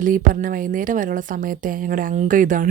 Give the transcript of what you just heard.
ഈ പറഞ്ഞ വൈകുന്നേരം വരെയുള്ള സമയത്തെ ഞങ്ങളുടെ അങ്കം ഇതാണ്.